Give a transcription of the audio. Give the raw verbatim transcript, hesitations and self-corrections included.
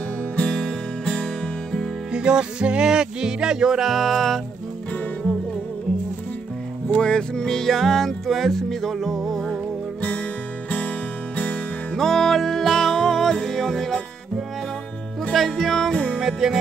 Y yo seguiré llorando, pues mi llanto es mi dolor. No la odio ni la quiero, su traición me tiene.